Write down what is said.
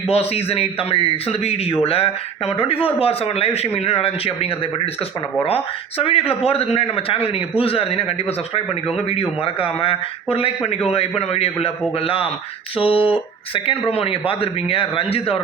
Boss season 8 Tamil. So இந்த வீடியோவில் நம்ம 24/7 லைவ் ஸ்ட்ரீமிங் என்ன நடந்துச்சு அப்படிங்கிறத பற்றி டிஸ்கஸ் பண்ண போகிறோம். ஸோ வீடியோக்குள்ளே போகிறதுக்கு முன்னாடி நம்ம சேனலுக்கு நீங்கள் புதுசாக இருந்தீங்கன்னா கண்டிப்பாக சப்ஸ்கிரைப் பண்ணிக்கோங்க. வீடியோ மறக்காமல் ஒரு லைக் பண்ணிக்கோங்க. இப்போ நம்ம வீடியோக்குள்ளே போகலாம். So second promo நீங்கள் பார்த்துருப்பீங்க. ரஞ்சித் அவர்.